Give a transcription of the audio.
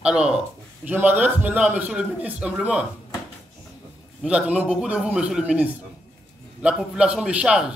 Alors, je m'adresse maintenant à Monsieur le ministre humblement. Nous attendons beaucoup de vous, Monsieur le ministre. La population me charge.